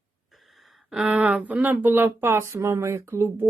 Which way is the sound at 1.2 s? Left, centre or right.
Right.